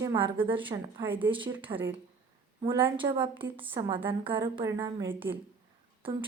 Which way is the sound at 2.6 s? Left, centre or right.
Right.